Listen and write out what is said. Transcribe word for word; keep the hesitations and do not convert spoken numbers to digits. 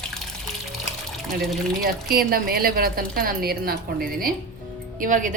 ನೋಡಿ, ಇದ್ರಲ್ಲಿ ಅಕ್ಕಿಯಿಂದ ಮೇಲೆ ಬರೋ ತನಕ ನಾನು ನೀರನ್ನು ಹಾಕ್ಕೊಂಡಿದ್ದೀನಿ. ಇವಾಗ.